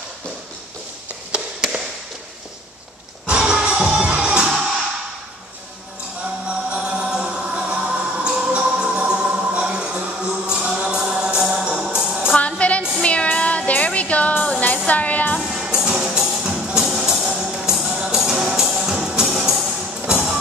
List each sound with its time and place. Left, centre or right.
3.3 s music: centre
6.7 s choir: centre
7.5 s music: centre
8.0 s choir: centre
8.5 s music: centre
12.4 s a sound: left
13.0 s music: left
15.5 s music: centre